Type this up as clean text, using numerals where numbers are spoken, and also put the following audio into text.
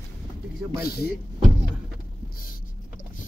Kisa bail phi.